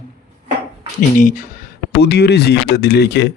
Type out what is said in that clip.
ഇനി പുതിയൊരു ജീവിതത്തിലേക്ക്.